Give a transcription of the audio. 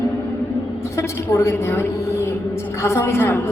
솔직히 모르겠네요. 이 지금 가성이 잘 안.